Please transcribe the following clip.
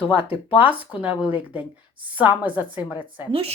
Готувати паску на Великдень саме за цим рецептом. Ну.